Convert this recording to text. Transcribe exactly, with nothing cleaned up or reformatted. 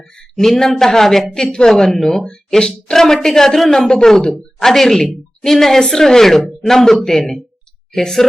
ನಿನ್ನಂತಹ ವ್ಯಕ್ತಿತ್ವವನ್ನು ಎಷ್ಟರ ಮಟ್ಟಿಗಾದ್ರೂ ನಂಬಬಹುದು. ಅದಿರ್ಲಿ, ನಿನ್ನ ಹೆಸರು ಹೇಳು, ನಂಬುತ್ತೇನೆ. ಹೆಸರು.